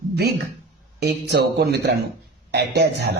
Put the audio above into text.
Big एक चौकोन मित्रांनो अटॅच झाला.